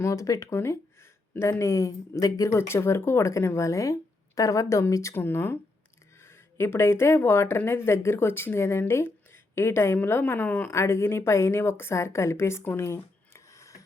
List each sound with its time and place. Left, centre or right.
0.0 s speech: left
5.1 s a woman's voice: left